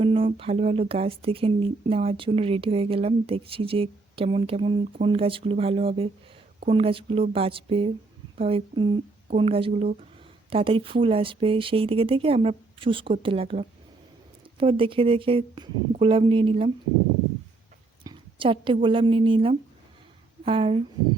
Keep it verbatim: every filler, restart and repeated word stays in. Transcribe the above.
জন্য ভালো ভালো গাছ দেখে নেওয়ার জন্য রেডি হয়ে গেলাম। দেখছি যে কেমন কেমন কোন গাছগুলো ভালো হবে, কোন গাছগুলো বাঁচবে বা কোন গাছগুলো তাড়াতাড়ি ফুল আসবে, সেই দেখে দেখে আমরা চুজ করতে লাগলাম। তো দেখে দেখে গোলাপ নিয়ে নিলাম, চারটে গোলাপ নিয়ে নিলাম। আর।